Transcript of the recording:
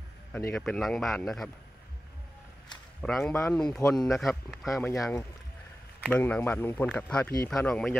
อันนี้ก็เป็นหลังบ้านนะครับ หลังบ้านลุงพลนะครับพามายัง เบิ่งหลังบ้านลุงพลกับพาพี่พาน้องมา